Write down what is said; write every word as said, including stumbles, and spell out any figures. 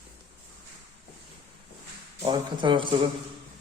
Arka tarafta da.